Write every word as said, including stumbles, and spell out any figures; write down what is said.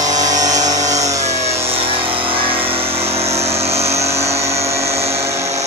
(no speech)